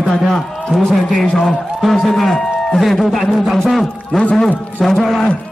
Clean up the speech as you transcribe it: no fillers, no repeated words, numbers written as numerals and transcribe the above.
大家重现这一首，那么现在借助大家的掌声，有请小娟来。